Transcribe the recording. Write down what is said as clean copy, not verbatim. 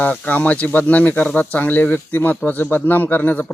कामाची बदनामी करतात, चांगल्या व्यक्तिमत्वाचे बदनाम करण्याचा.